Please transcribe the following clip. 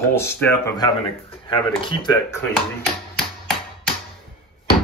Whole step of having to keep that clean.